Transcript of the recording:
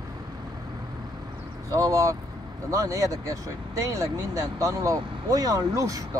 Szóval de nagyon érdekes, hogy tényleg minden tanuló olyan lusta.